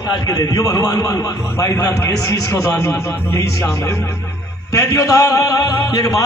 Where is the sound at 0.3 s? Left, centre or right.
Left.